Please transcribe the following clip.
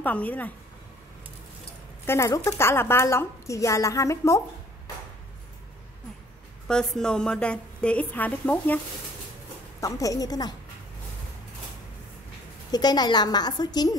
Vòng như thế này. Cây này rút tất cả là 3 lóng, chiều dài là 2m1. Personal model DX 2m1 nhé. Tổng thể như thế này. Thì cây này là mã số 9.